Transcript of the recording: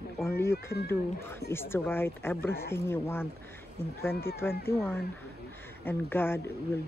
Only you can do is to write everything you want in 2021, and God will.